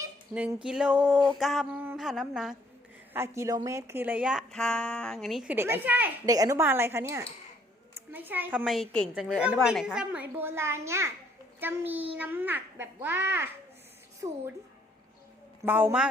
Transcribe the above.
1 กิโลกรัมค่ะน้ำหนักอ่ะกิโลเมตรคือระยะทาง อันนี้คือเด็ก ไม่ใช่ เด็กอนุบาลอะไรคะเนี่ย ไม่ใช่ ทำไมเก่งจังเลยอนุบาลไหนคะ เครื่องบินสมัยโบราณเนี่ย จะมีน้ำหนักแบบว่าศูนย์ เบามาก